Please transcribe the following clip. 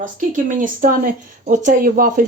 А скільки мені стане оцеї вафель?